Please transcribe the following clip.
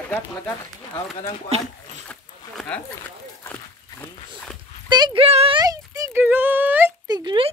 Lagat, lagat. Aw ka ng kuan. Ha? Tigroy! Tigroy! Tigroy!